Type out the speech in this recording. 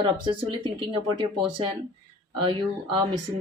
Obsessively thinking about your person. You are missing.